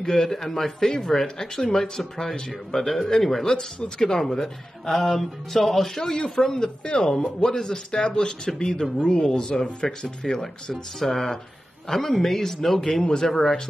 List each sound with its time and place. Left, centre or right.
0.0 s speech: centre